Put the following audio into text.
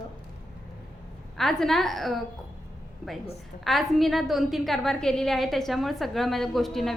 आज ना बाई गं. आज मी ना 2-3 कारभार केलेले आहे, त्याच्यामुळे सगळं माझ्या गोष्टींना.